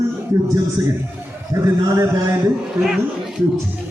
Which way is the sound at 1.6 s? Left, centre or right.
Right.